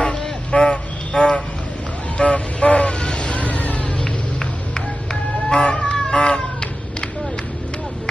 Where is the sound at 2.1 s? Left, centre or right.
Left.